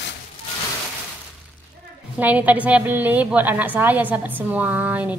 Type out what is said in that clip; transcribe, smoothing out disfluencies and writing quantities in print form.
Nah, ini tadi saya beli buat anak saya sahabat semua. Ini.